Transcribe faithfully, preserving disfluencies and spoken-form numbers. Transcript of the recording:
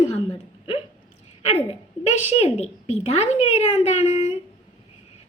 മുഹമ്മദ്. ഉം. അടുത്തത്, ബഷീറിന്റെ പിതാവിന്റെ പേര് എന്താണ്?